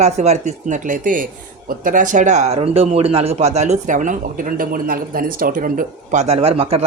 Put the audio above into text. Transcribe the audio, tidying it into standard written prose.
రాశి వారు తీసుకున్నట్లయితే ఉత్తరాషాఢ 2, 3, 4 పాదాలు, శ్రవణం 1, 2, 3, 4, ధనిష్ట 1, 2 పాదాల వారు మకర.